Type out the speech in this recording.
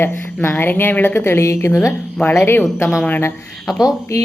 നാരങ്ങ വിളക്ക് തെളിയിക്കുന്നത് വളരെ ഉത്തമമാണ്. അപ്പോൾ ഈ